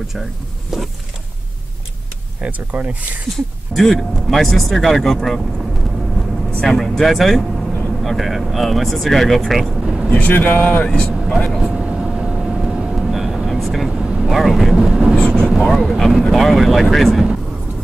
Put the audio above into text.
Check. Hey, it's recording. Dude, my sister got a GoPro camera. Did I tell you? No. Okay, my sister got a GoPro. You should buy it off her. Nah, I'm just gonna borrow it. You should just borrow it. I'm borrowing it like crazy.